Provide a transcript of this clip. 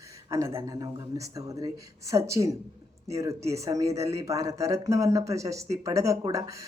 ಅನ್ನೋದನ್ನು ನಾವು ಗಮನಿಸ್ತಾ ಹೋದರೆ, ಸಚಿನ್ ನಿವೃತ್ತಿಯ ಸಮಯದಲ್ಲಿ ಭಾರತ ರತ್ನವನ್ನು ಪ್ರಶಸ್ತಿ ಪಡೆದ ಕೂಡ.